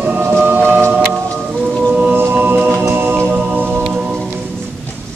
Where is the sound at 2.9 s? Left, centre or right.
Right.